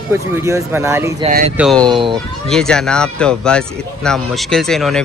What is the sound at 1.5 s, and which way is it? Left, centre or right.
Speech, centre.